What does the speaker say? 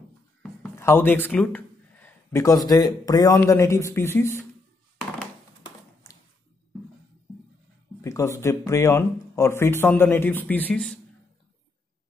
How they exclude? Because they prey on the native species. Because they prey on or feeds on the native species.